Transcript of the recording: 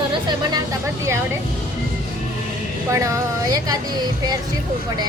રસોઈ બનાવતા બધી આવડે, પણ એકાદી ફેર શીખવું પડે.